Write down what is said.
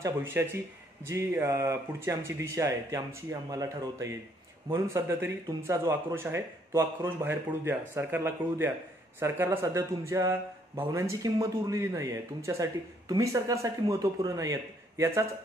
भविष्याची जी पुढची आमची दिशा आहे ती आमची आम्हाला ठरवता येईल. म्हणून सध्या तरी तुमचा जो आक्रोश आहे तो आक्रोश बाहेर पडू द्या, सरकारला कळू द्या. सरकारला सध्या तुमच्या भावनांची किंमत उरलेली नाही आहे. तुमच्यासाठी, तुम्ही सरकारसाठी महत्त्वपूर्ण नाही आहेत याचाच.